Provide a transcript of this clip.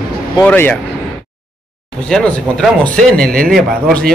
Por allá. Pues ya nos encontramos en el elevador, señores.